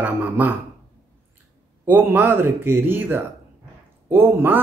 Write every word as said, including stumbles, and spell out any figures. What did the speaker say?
Mamá. Oh madre querida, oh madre.